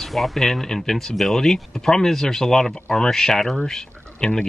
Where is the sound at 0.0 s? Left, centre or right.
Centre.